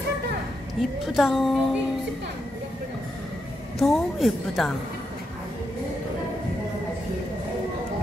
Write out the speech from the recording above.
이쁘다. 너무 예쁘다.